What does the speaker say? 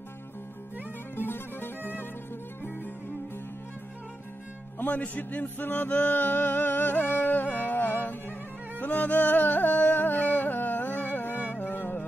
Aman işittim sıladan, sıladan.